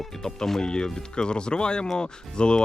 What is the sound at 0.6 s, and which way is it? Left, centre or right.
Speech, left.